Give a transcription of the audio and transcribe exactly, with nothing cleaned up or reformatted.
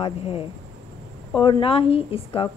है और ना ही इसका।